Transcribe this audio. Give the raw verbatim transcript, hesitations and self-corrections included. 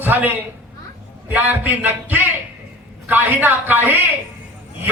झाले. त्या अर्थी नक्की काही ना काही.